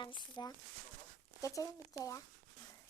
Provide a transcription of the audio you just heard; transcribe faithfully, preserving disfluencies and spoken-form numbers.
Size. Geçelim videoya.